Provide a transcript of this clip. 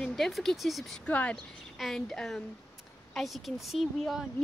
And don't forget to subscribe. And as you can see, we are.